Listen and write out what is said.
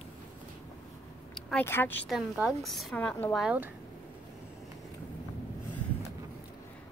I catch them bugs from out in the wild.